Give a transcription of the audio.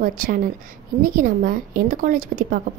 Our channel. இன்றைக்கி நம்ம எந்த காலேஜ் பற்றி பார்க்க